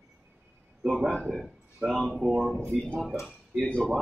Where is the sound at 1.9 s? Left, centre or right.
Centre.